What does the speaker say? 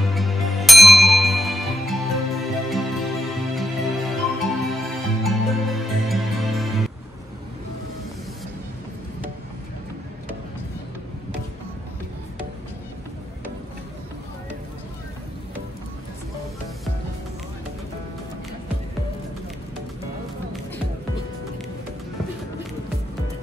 (no speech)